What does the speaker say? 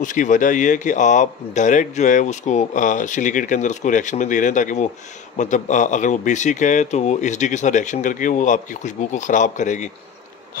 उसकी वजह यह है कि आप डायरेक्ट जो है उसको सिलिकेट के अंदर उसको रिएक्शन में दे रहे हैं, ताकि वो मतलब अगर वो बेसिक है तो वो एसिडिक के साथ रिएक्शन करके वो आपकी खुशबू को ख़राब करेगी।